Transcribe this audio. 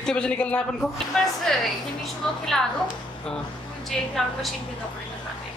कितने बजे निकलना है अपन को? बस ये मीशो को खिला दो। हाँ। मुझे ग्राउंड मशीन के कपड़े लगाने।